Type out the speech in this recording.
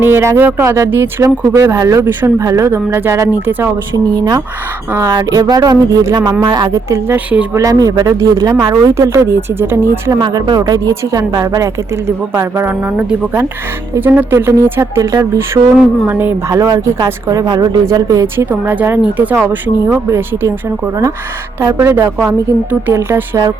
এর আগেও একটা অর্ডার দিয়েছিলাম, খুবই ভালো, ভীষণ ভালো। তোমরা যারা নিতে চাও অবশ্যই নিয়ে নাও। আর এবারও আমি দিয়ে দিলাম, আমার আগের তেলটা শেষ বলে আমি এবারও দিয়ে দিলাম। আর ওই তেলটা দিয়েছি যেটা নিয়েছিলাম আগেরবার, ওটাই দিয়েছি, কারণ বারবার একে তেল দিব, বারবার অন্য অন্য দিব, কারণ এই জন্য তেলটা নিয়েছি। আর তেলটার ভীষণ মানে ভালো আর কি কাজ করে, ভালো রেজাল্ট পেয়েছি। তোমরা যারা নিতে চাও অবশ্যই নিও, বেশি টেনশন করো না। তারপরে দেখো আমি কিন্তু তেলটা শেয়ার